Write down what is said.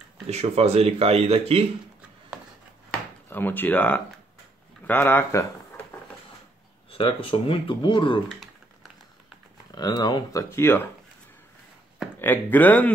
Deixa eu fazer ele cair daqui. Vamos tirar. Caraca. Será que eu sou muito burro? Ah, não, tá aqui, ó. É grande.